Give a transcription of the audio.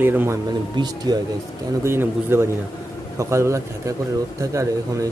এরকম হয়, মানে বৃষ্টি হয় গাইস, কেন কি জানি বুঝতে পারি না। সকালবেলা খ্যাঁকা করে রোদ থাকে, আর এখন এই।